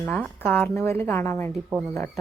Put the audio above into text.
Carnival കാണാൻ വേണ്ടി പോകുന്നത് കേട്ടോ.